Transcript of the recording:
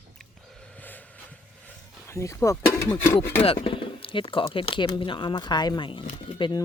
อันนี้พวกหมึกกรุบเปลือกเห็ดเกาะเห็ดเค็มพี่น้องเอามาขายใหม่นะที่เป็น